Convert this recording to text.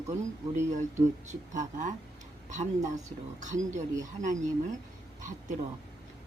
우리 12지파가 밤낮으로 간절히 하나님을 받들어.